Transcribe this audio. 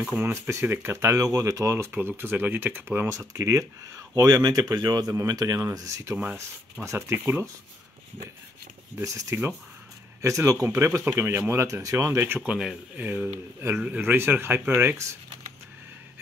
Como una especie de catálogo de todos los productos de Logitech que podemos adquirir. Obviamente, pues yo de momento ya no necesito más artículos de ese estilo. Este lo compré pues porque me llamó la atención. De hecho, con el Razer HyperX.